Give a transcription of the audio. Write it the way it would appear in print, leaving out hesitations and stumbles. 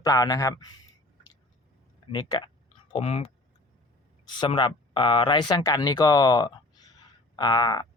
เปล่านะครับ อันนี้ก็ผม สำหรับไร้สังกันนี่ก็